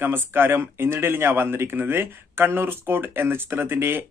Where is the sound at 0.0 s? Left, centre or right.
Right.